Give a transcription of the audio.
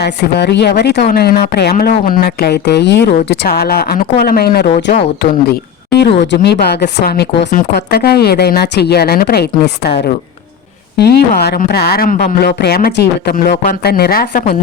రాశివారు ఎవరితోనైనా ప్రేమలో ఉన్నట్లయితే ఈ రోజు చాలా అనుకూలమైన రోజు అవుతుంది. ఈ రోజు మీ భాగస్వామి కోసం కొత్తగా ఏదైనా చెయ్యాలని ప్రయత్నిస్తారు. ఈ వారం ప్రారంభంలో ప్రేమ జీవితంలో కొంత నిరాశ.